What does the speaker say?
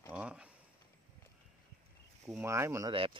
Đó. Cua mái mà nó đẹp.